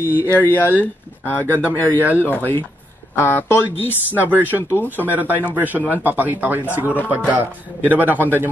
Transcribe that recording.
Aerial, Gundam Aerial, okay. Tallgeese na version 2. So meron tayo ng version 1. Papakita ko yun siguro pagka ginawa ng content yung.